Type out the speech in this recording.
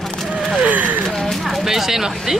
Ben je zenuwachtig?